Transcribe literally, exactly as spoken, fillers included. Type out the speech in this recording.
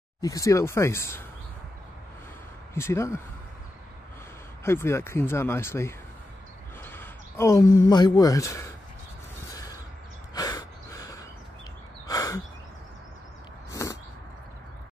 You can see a little face. You see that? Hopefully that cleans out nicely. Oh my word.